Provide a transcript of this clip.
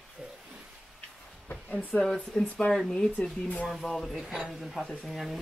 And so it's inspired me to be more involved with acorns and processing. I mean,